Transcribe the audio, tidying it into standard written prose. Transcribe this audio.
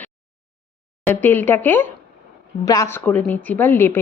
তেলটাকে ব্রাশ করে নিচ্ছি বা লেপে।